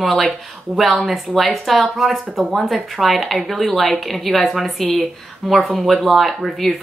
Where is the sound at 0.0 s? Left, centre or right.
Centre.